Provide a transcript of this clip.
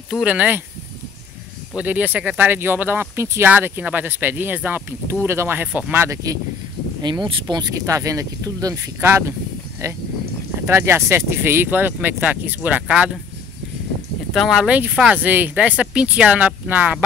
Pintura, né? Poderia a Secretaria de Obra dar uma penteada aqui na Baía das Pedrinhas, dar uma pintura, dar uma reformada aqui em muitos pontos que está vendo aqui, tudo danificado, né? Atrás de acesso de veículo, olha como é que tá aqui esburacado. Então, além de fazer, dar essa penteada na